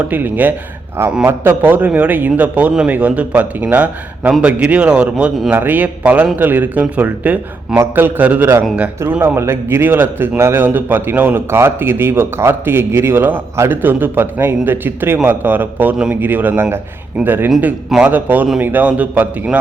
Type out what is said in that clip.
மட்டும் இல்லைங்க, மற்ற பௌர்ணமியோட இந்த பௌர்ணமிக்கு வந்து பார்த்திங்கன்னா நம்ம கிரிவலம் வரும்போது நிறைய பலன்கள் இருக்குன்னு சொல்லிட்டு மக்கள் கருதுறாங்க. திருவண்ணாமலை கிரிவலத்துக்குனாலே வந்து பார்த்திங்கன்னா ஒன்று கார்த்திகை தீபம், கார்த்திகை கிரிவலம், அடுத்து வந்து பார்த்திங்கன்னா இந்த சித்திரை மாதம் வர பௌர்ணமி கிரிவலம் தாங்க. இந்த 2 மாத பௌர்ணமிக்கு தான் வந்து பார்த்திங்கன்னா.